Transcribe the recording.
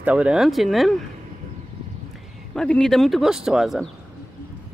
Restaurante, né? Uma avenida muito gostosa.